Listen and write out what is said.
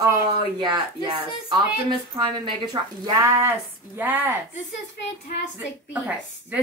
Oh, yeah, yes. Optimus Prime and Megatron. Yes, yes. This is Fantastic Beasts. Okay,